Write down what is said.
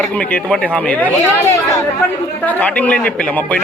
మీకు ఎటువంటి హామీ లేదు. స్టార్టింగ్లో ఏం చెప్పిల్లమ్మా? పోయిన.